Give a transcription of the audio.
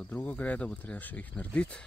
Drugo gredo bo treba še jih narediti.